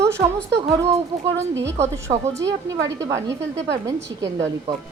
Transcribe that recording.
তো সমস্ত ঘরোয়া উপকরণ দিয়ে কত সহজেই আপনি বাড়িতে বানিয়ে ফেলতে পারবেন চিকেন ললিপপ।